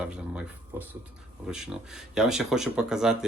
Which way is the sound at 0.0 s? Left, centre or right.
Centre.